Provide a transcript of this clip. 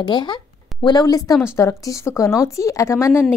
محتاجاها. ولو لسه ما اشتركتيش في قناتي أتمنى انك.